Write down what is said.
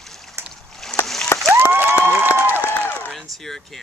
Friends here at camp.